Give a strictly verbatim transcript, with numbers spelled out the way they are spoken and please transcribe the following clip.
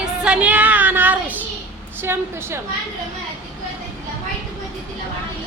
सन्या आणि Aarush same to same. पांढरं मला ते कळतंय तिला, व्हाईट मध्ये तिला वाटलं.